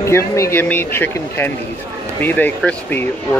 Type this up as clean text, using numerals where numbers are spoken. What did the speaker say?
Give me, give me chicken tendies, be they crispy or